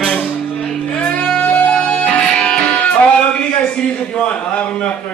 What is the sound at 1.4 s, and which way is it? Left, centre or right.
Music, left.